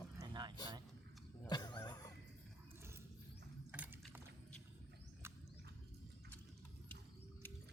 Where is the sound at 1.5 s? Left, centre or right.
Centre.